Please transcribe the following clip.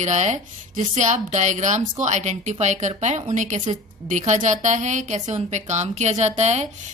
रहा है जिससे आप डायग्राम्स को आइडेंटिफाई कर पाए, उन्हें कैसे देखा जाता है, कैसे उन पे काम किया जाता है।